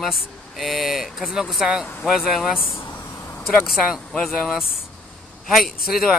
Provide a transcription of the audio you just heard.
ます。風の子さん、おはようございます。トラックさん、おはようございます。はい、それでは。